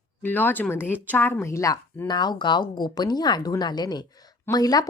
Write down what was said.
लॉजमध्ये चार महिला, नाव गाव गोपनीय, आढळून आल्याने महिला.